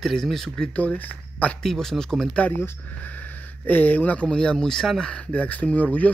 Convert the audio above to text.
3.000 suscriptores activos en los comentarios, una comunidad muy sana de la que estoy muy orgulloso.